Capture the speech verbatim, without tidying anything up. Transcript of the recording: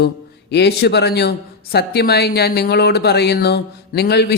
യേശു പറഞ്ഞു, സത്യമായി ഞാൻ നിങ്ങളോട് പറയുന്നു, നിങ്ങൾ.